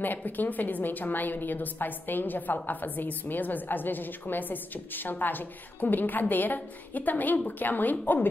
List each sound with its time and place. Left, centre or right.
0.0 s a woman's voice: left